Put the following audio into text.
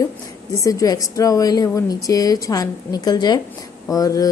हूँ, जिससे जो एक्स्ट्रा ऑयल है वो नीचे छान निकल जाए और।